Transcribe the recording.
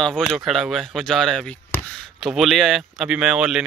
वो जो खड़ा हुआ है वो जा रहा है अभी, तो वो ले आया, अभी मैं और लेने।